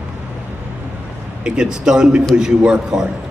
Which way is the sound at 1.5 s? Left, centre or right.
Centre.